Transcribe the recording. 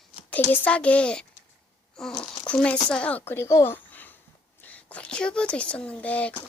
되게 싸게 구매했어요. 그리고 큐브도 있었는데.